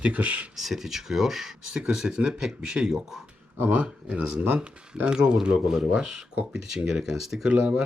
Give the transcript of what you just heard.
Sticker seti çıkıyor. Sticker setinde pek bir şey yok. Ama en azından Land Rover logoları var. Kokpit için gereken stickerlar var.